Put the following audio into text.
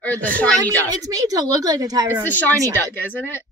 Or the shiny duck. It's made to look like a Tyro. It's the shiny duck, isn't it?